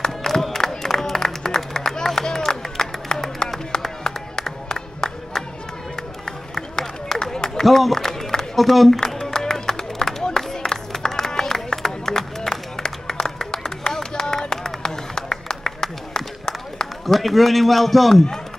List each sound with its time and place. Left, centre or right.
0.0 s music: centre
6.2 s run: centre
7.9 s a sound: centre
8.5 s a man's voice: centre
9.0 s music: centre
11.1 s a sound: centre
17.0 s a man's voice: centre